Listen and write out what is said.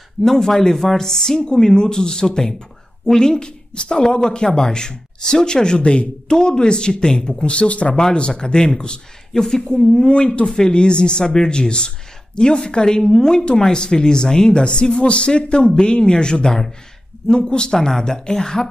Não vai levar 5 minutos do seu tempo. O link está logo aqui abaixo. Se eu te ajudei todo este tempo com seus trabalhos acadêmicos, eu fico muito feliz em saber disso. E eu ficarei muito mais feliz ainda se você também me ajudar. Não custa nada, é